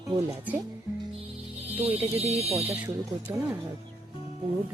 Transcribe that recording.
Whole আছে। তো এটা যদি পচা শুরু করতো না, পুরো।